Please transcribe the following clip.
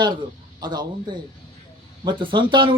ಯಾರ್ದು? ಅದು ಅವಂದೇ. ಮತ್ತು ಸಂತಾನ.